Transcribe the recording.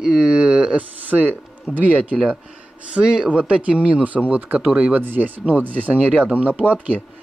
с двигателя с вот этим минусом, вот который вот здесь. Ну вот здесь они рядом на платке.